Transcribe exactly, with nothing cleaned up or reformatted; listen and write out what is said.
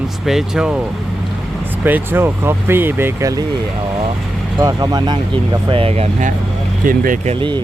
Special Special Coffee Bakery อ๋อ ก็เขามานั่งกินกาแฟกันฮะ กินเบเกอรี่.